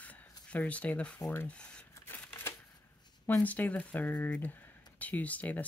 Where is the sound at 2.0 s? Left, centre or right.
Left.